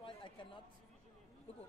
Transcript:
I cannot. Look.